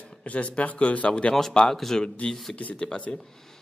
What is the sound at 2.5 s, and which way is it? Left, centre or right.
Speech, left.